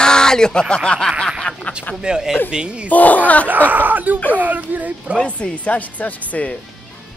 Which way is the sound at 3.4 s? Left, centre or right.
Right.